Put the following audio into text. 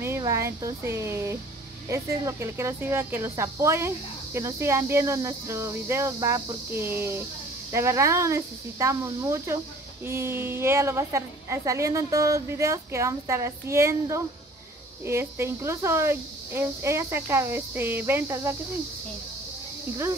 Va, entonces, eso es lo que le quiero decir, va, que los apoyen, que nos sigan viendo nuestros videos, va, porque la verdad lo necesitamos mucho y ella lo va a estar saliendo en todos los videos que vamos a estar haciendo. Incluso ella saca ventas, ¿va que sí? Sí. Incluso.